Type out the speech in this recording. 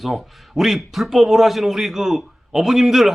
우리 불법으로 하시는 우리 그 어부님들.